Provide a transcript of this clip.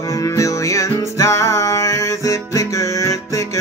A million stars, it flickered, flickered.